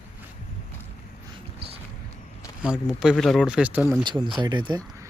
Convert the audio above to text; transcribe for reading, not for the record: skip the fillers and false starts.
మనకి 30 ఫీట్ల రోడ్ ఫేస్తో మంచిగా ఉంది సైట్ అయితే.